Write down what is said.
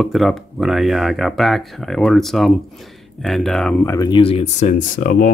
Looked it up when I got back. I ordered some, and I've been using it since, along